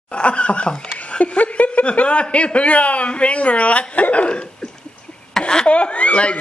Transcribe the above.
I even got a finger left. Like.